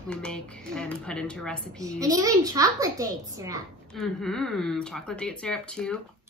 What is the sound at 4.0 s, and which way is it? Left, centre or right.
Speech, centre.